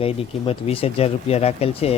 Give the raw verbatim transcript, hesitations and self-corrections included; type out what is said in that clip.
ગાયની કિંમત વીસ હજાર રૂપિયા રાખેલ છે.